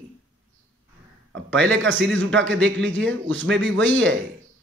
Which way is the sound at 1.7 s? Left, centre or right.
Right.